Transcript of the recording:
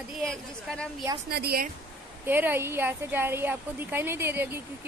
नदी है जिसका नाम व्यास नदी है। ये रही, यहाँ से जा रही है, आपको दिखाई नहीं दे रही होगी क्योंकि।